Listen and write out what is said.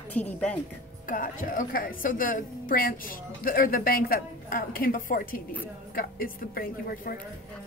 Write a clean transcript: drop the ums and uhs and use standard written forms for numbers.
TD Bank. Gotcha. Okay. So the branch, or the bank that came before TD is the bank you worked for?